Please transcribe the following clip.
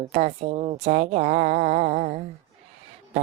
సంతసించగా.